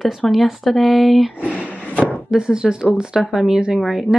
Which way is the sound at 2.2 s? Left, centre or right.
Centre.